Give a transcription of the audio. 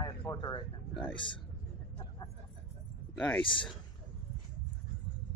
Nice. Nice.